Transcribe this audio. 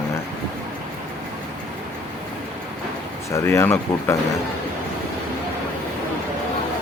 சரியான கூட்டங்க.